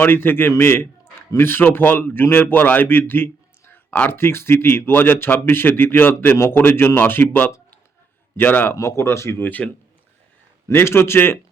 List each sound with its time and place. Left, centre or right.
0.0 s a man's voice: left
3.7 s a sound: centre
4.1 s a man's voice: left
8.7 s speech: left
10.7 s a man's voice: left